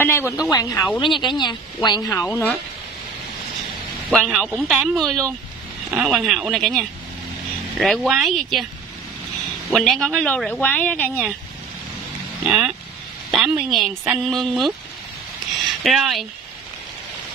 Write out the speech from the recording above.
Bên đây Quỳnh có hoàng hậu nữa nha cả nhà. Hoàng hậu nữa. Hoàng hậu cũng 80 luôn. Đó, hoàng hậu này cả nhà. Rễ quái ghê chưa. Quỳnh đang có cái lô rễ quái đó cả nhà. Đó, 80.000 xanh mương mướt. Rồi.